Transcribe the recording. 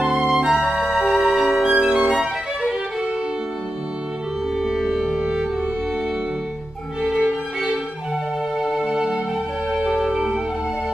(no speech)